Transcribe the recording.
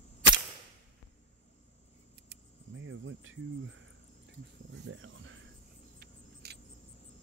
I may have went too far down.